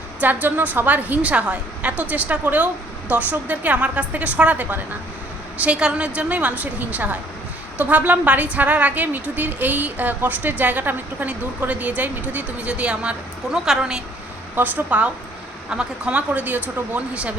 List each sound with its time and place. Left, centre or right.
0.2 s a woman's voice: right
14.5 s a woman's voice: right